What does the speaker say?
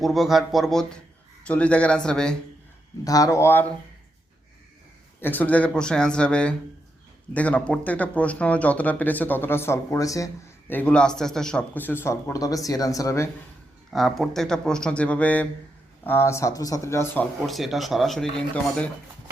পূর্বঘাট পর্বত। 40 দাগের অ্যান্সার হবে ধারওয়ার। 41 দাগের প্রশ্নের অ্যান্সার হবে, দেখো না, প্রত্যেকটা প্রশ্ন যতটা পেরেছে ততটা সলভ করেছে, এগুলো আস্তে আস্তে সব কিছু সলভ করে দেবে। সি এর অ্যান্সার হবে। প্রত্যেকটা প্রশ্ন যেভাবে ছাত্রছাত্রীরা সলভ করছে, এটা সরাসরি কিন্তু আমাদের।